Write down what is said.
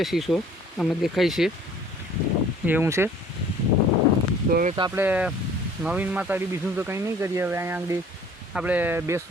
શીશો આમાં દેખાય છે એવું છે. તો હવે તો આપણે નવીનમાં તારી બીજું તો કંઈ નહીં કરીએ. હવે અહીંયા આગળ આપણે બેસવા.